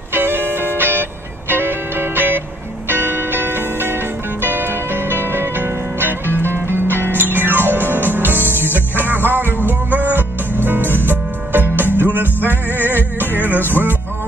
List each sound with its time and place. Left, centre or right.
0.1 s music: right